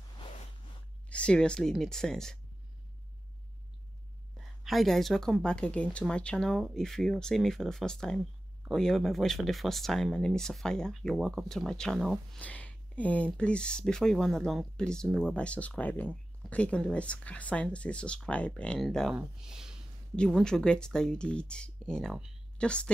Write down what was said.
Seriously, it made sense. Hi guys, welcome back again to my channel. If you see me for the first time or hear my voice for the first time, my name is Safaya. You're welcome to my channel. And please, before you run along, please do me well by subscribing. Click on the red sign that says subscribe, and you won't regret that you did. You know, just stay.